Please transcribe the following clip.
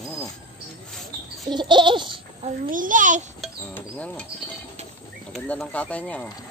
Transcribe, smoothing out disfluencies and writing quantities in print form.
Ayan, oh. Bilis! Ang bilis! Oh, tingnan mo. Maganda ng katay niya, oh.